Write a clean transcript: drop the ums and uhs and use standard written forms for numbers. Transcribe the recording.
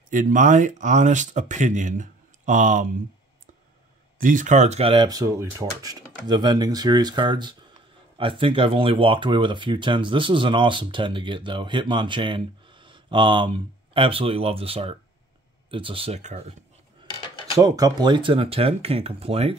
In my honest opinion, these cards got absolutely torched. The vending series cards. I think I've only walked away with a few 10s. This is an awesome 10 to get, though. Hitmonchan. Absolutely love this art. It's a sick card. So, a couple 8s and a 10. Can't complain.